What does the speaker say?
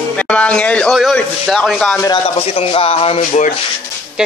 Mangel, oy, oy, dala ko yung camera tapos itong hammer board.